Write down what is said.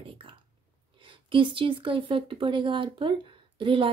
पड़ेगा। किस चीज़ का इफेक्ट पड़ेगा आर पर?